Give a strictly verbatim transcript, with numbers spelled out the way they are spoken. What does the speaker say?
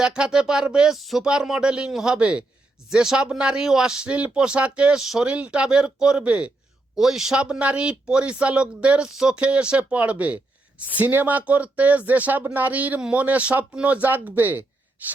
দেখাতে পারবে, super modelling হবে। যেসব নারী অশ্লীল পোশাকে শরীরটা বের করবে, ওই সব নারী পরিচালকদের চোখে এসে পড়বে। সিনেমা করতে যেসব নারীর মনে স্বপ্ন জাগবে।